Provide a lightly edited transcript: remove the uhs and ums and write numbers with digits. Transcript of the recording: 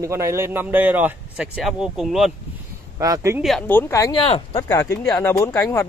Con này lên 5D rồi, sạch sẽ vô cùng luôn. Và kính điện 4 cánh nhá, tất cả kính điện là 4 cánh hoạt.